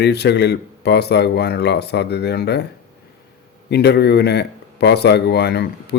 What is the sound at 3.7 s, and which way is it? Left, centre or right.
Speech, left.